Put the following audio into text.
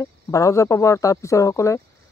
12,000 পাব আৰু তাৰ পিছৰসকলে।